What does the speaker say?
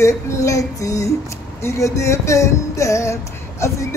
Dey plenty, e go dey pain them. As e.